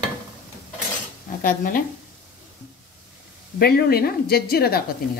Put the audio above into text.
ಹಾಕಾದ್ಮೇಲೆ ಬೆಳ್ಳುಳ್ಳಿನ ಜಜ್ಜಿರೋದು ಹಾಕೋತೀನಿ.